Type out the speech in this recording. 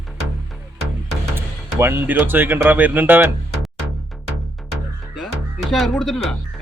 വണ്ടിയിലൊച്ചേക്കണ്ടാ വരുന്നുണ്ടവൻ. നീ ഷെയർ കൊടുത്തിട്ടില്ല.